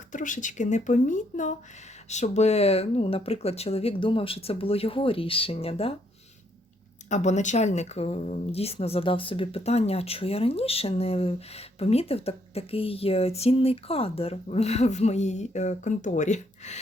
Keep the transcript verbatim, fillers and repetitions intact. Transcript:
Трошечки непомітно, щоб, ну, наприклад, чоловік думав, що це було його рішення, да? Або начальник е, дійсно задав собі питання, а чого я раніше не помітив так, такий е, цінний кадр в моїй е, конторі.